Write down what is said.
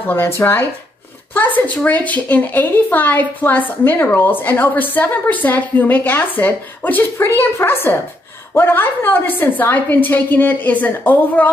Supplements, right? Plus, it's rich in 85 plus minerals and over 7% humic acid, which is pretty impressive. What I've noticed since I've been taking it is an overall